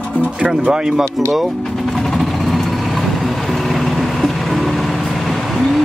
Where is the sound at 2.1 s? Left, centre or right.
Centre.